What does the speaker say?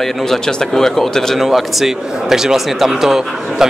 Jednou za čas takovou jako otevřenou akci, takže vlastně tam